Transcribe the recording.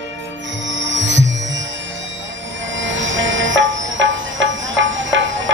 (no speech)